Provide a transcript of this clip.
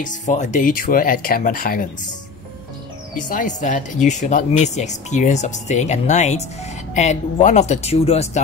For a day tour at Cameron Highlands. Besides that, you should not miss the experience of staying at night at one of the Tudor-style